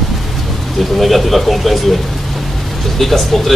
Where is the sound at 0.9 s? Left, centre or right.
Centre.